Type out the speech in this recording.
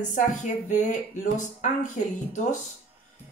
Mensajes de los angelitos.